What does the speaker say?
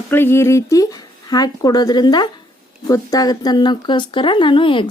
ಮಕ್ಕಳಿಗೆ ಈ ರೀತಿ ಹಾಕಿ ಕೊಡೋದ್ರಿಂದ ಗೊತ್ತಾಗುತ್ತೆ ಅನ್ನೋಕ್ಕೋಸ್ಕರ ನಾನು.